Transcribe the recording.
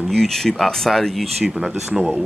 YouTube, outside of YouTube, and I just know what